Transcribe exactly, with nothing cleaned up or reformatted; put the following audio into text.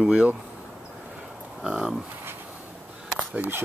Wheel. Um, if I could show.